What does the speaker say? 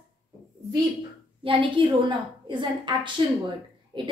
Weep यानी कि रोना is an action word. It